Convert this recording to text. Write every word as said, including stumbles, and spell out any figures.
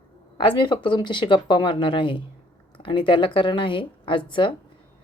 आज मी फक्त तुमच्याशी गप्पा मारणार आहे आणि त्याला कारण आहे आजचा.